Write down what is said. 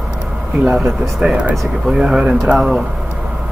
Y la retestea, así que podías haber entrado.